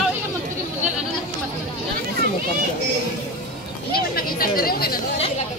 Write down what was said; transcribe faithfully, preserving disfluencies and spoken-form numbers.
Hindi man makita.